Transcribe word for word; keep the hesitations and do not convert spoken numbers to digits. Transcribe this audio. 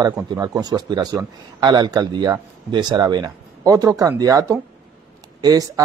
Para continuar con su aspiración a la alcaldía de Saravena. Otro candidato es